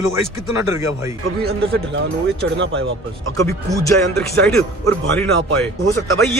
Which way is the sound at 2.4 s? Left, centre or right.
Right.